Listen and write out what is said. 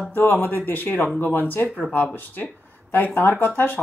আমাদের দেশে রঙ্গমঞ্চের প্রভাব এসছে, তাই তার কথা।